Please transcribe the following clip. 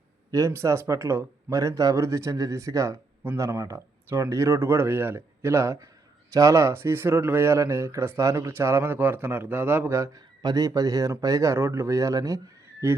AIIMS hospital మరింత అభివృద్ధి చెందే దిశగా ఉందన్నమాట. చూడండి, ఈ రోడ్డు కూడా వేయాలి. ఇలా చాలా సీసీ రోడ్లు వేయాలని ఇక్కడ స్థానికులు చాలామంది కోరుతున్నారు. దాదాపుగా 10-15 పైగా రోడ్లు వేయాలని ఈ.